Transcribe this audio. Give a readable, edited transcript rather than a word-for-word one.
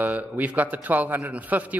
We've got the 1250